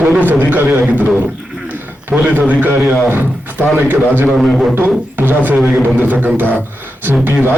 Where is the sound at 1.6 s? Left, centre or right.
Right.